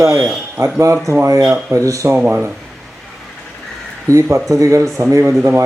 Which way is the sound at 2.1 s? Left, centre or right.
Centre.